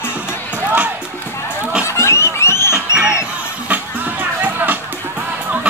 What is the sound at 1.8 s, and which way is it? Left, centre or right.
Music, left.